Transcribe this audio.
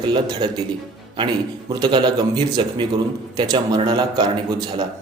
धडक दिली आणि मृतकाला गंभीर जखमी करून त्याच्या मरणाला कारणीभूत झाला.